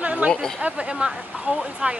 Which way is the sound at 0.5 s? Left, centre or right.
Right.